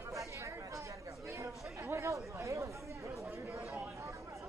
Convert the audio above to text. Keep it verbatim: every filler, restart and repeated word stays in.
Wait, no, Galen.